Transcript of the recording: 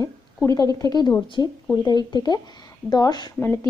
20 তারিখ থেকেই ধরছি, 20 তারিখ থেকে 10 মানে।